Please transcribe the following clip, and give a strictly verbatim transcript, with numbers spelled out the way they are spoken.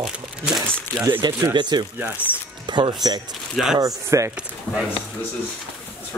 Yes, yes. Yeah, get two, get two. Yes. Perfect. Yes. Perfect. This, this is.